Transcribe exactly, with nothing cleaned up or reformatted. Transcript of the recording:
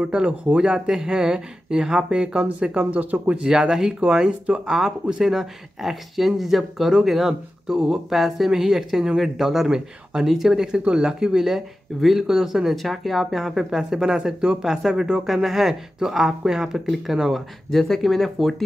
Total हो जाते हैं यहाँ पे कम से कम दोस्तों कुछ ज़्यादा ही कॉइन्स। तो आप उसे ना एक्सचेंज जब करोगे ना तो वो पैसे में ही एक्सचेंज होंगे डॉलर में। और नीचे में देख सकते हो लकी व्हील है, व्हील को दोस्तों नचा के आप यहाँ पे पैसे बना सकते हो। पैसा विड्रॉ करना है तो आपको यहाँ पे क्लिक करना होगा। जैसे कि मैंने फोर्टी।